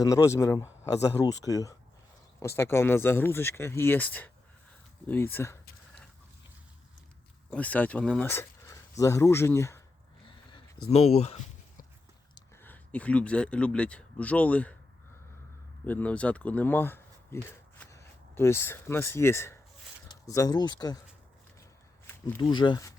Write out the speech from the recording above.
Не розміром, а загрузкою. Ось така у нас загрузочка є. Дивіться. Висять вони у нас загружені. Знову їх люблять бджоли. Видно, взятку нема їх. Тобто у нас є загрузка. Дуже.